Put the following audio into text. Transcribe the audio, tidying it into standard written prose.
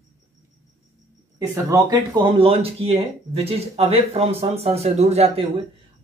इस रॉकेट को हम लॉन्च किए हैं which is away from sun, सन से दूर जाते हुए।